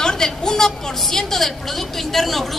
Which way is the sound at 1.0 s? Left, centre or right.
Centre.